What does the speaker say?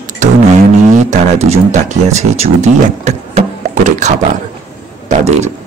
নয়নে তারা দুজন তাকিয়ে আছে, যদি একটা টপ করে খাবার তাদের।